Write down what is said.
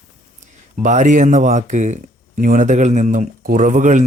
ഭാര്യ എന്ന വാക്ക് ന്യൂനതകളിൽ നിന്നും കുറവുകളിൽ